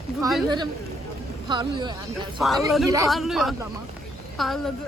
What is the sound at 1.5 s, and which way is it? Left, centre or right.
Speech, centre.